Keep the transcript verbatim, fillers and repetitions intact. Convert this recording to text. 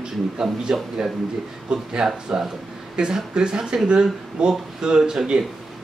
주니까 미적이라든지 고등 대학 수학은. 그래서 학, 그래서 학생들은 뭐 그 저기.